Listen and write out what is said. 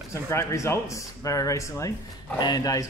Some great results very recently, and he's